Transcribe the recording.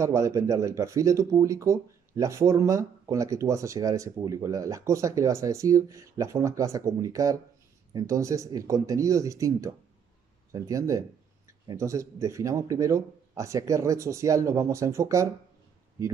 Va a depender del perfil de tu público, la forma con la que tú vas a llegar a ese público, las cosas que le vas a decir, las formas que vas a comunicar. Entonces el contenido es distinto, ¿se entiende? Entonces definamos primero hacia qué red social nos vamos a enfocar y